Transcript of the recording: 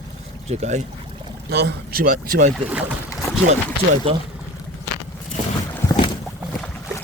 Czekaj. No, trzymaj, trzymaj to. Trzymaj, trzymaj to.